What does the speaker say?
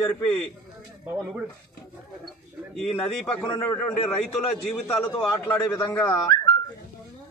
జరిపి ఈ నదీ పక్కన ఉన్నటువంటి రైతుల జీవితాలతో ఆటలాడే విధంగా.